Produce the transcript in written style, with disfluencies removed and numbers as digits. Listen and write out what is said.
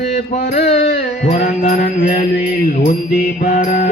பரே. புரந்தரன் வேள்வியில் உந்தி பர.